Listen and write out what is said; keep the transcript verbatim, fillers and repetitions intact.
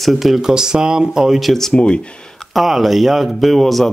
Tylko sam Ojciec mój. Ale jak było za